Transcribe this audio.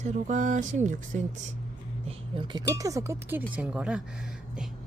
세로가 16cm. 네, 이렇게 끝에서 끝 길이 잰 거라. 네.